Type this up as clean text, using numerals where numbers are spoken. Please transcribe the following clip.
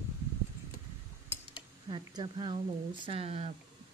ผัดกะเพราหมูสับ